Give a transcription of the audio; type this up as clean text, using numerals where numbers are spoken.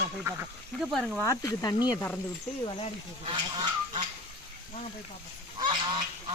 போய் பார்ப்போம். இங்கே பாருங்க, வாத்துக்கு தண்ணியை திறந்து விட்டு விளையாடிட்டு இருக்குது வாத்து. வாங்க போய் பார்ப்போம்.